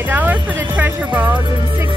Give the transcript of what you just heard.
$1 for the treasure balls and 6